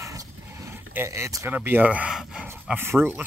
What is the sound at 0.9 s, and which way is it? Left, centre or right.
Speech, right.